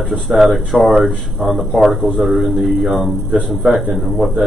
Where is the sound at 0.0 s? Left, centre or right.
Centre.